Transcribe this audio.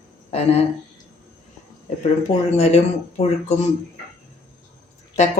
അങ്ങനെ എപ്പോഴും പുഴുങ്ങലും പുഴുക്കും.